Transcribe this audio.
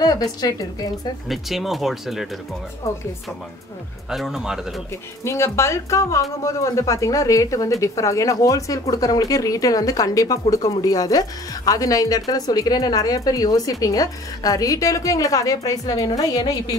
Best rate இருக்குங்க sir. நிச்சயமா wholesale rate இருக்குங்க. Okay sir. ஆமாங்க, அதில் ஒன்றும் மாறுதல் இல்லை. ஓகே, நீங்க பல்கா வாங்கும்போது வந்து பாத்தீங்கன்னா ரேட்டு வந்து டிஃபர் ஆகும். ஏன்னா ஹோல்சேல் கொடுக்குறவங்களுக்கே ரீட்டைல் வந்து கண்டிப்பா கொடுக்க முடியாது. அது நான் இந்த இடத்துல சொல்லிக்கிறேன். ஏன்னா நிறைய பேர் யோசிப்பீங்க ரீட்டைலுக்கும் எங்களுக்கு அதே பிரைஸ்ல வேணும்னா. ஏன்னா இப்போ